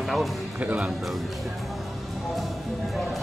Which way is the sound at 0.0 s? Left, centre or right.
Centre.